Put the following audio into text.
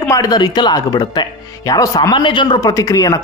ಮಾಡಿದ ರೀತಿಯಲ್ಲಿ ಆಗಿಬಿಡುತ್ತೆ. ಯಾರೋ ಸಾಮಾನ್ಯ ಜನರು ಪ್ರತಿಕ್ರಿಯೆಯನ್ನು.